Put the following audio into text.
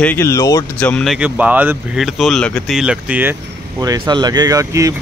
है कि लोट जमने के बाद भीड़ तो लगती ही लगती है और ऐसा लगेगा कि।